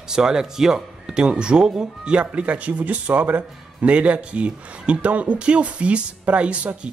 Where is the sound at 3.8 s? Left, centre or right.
Right.